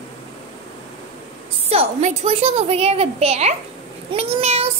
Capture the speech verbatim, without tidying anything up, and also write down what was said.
So, my toy shelf over here, I have a bear, Minnie Mouse,